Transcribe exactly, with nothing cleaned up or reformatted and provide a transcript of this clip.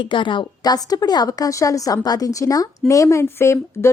రావు. కష్టపడి అవకాశాలు సంపాదించిన name and fame.